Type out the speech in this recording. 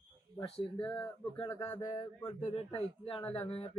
ബഷീറിന്റെ ബുക്കുകളൊക്കെ അതേപോലത്തെ ഒരു ടൈറ്റിലാണല്ലോ അങ്ങനെ.